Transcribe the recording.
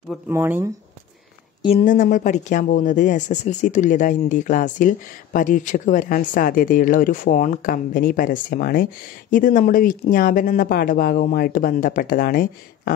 Good morning. ഇന്ന് നമ്മൾ പഠിക്കാൻ പോകുന്നത് SSLC തുല്യതാ ഹിന്ദി ക്ലാസ്സിൽ പരീക്ഷയ്ക്ക് വരാൻ സാധ്യതയുള്ള ഒരു ഫോൺ കമ്പനി പരസ്യമാണ്. ഇത് നമ്മുടെ വിജ്ഞാപനം എന്ന പാഠഭാഗവുമായിട്ട് ബന്ധപ്പെട്ടതാണ്.